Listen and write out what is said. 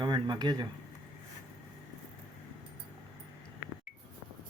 કમેન્ટમાં કહેજો.